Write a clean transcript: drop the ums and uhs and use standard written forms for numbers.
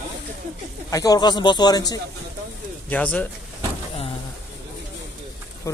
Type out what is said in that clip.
Aka, orqasini bosib yuboringchi. Gazi.